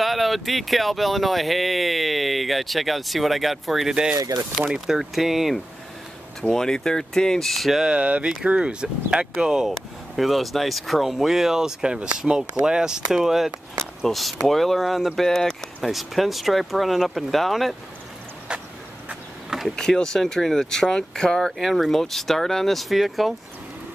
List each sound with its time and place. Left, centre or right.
0.0 s speech: centre
6.5 s speech: centre
7.8 s speech: right
9.7 s speech: centre
14.0 s speech: centre
15.1 s speech: centre
18.5 s vehicle: centre
19.7 s speech: centre
21.5 s speech: centre